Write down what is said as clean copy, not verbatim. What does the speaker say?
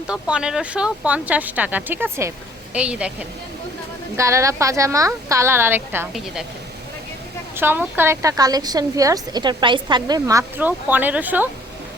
তো 1550 টাকা, ঠিক আছে। এই যে দেখেন গারারা পাজামা, কালার আরেকটা। এই যে দেখেন চমৎকার একটা কালেকশন ভিউয়ার্স, এটার প্রাইস থাকবে মাত্র 1500।